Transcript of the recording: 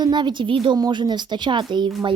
Навіть відео може не встачати, і в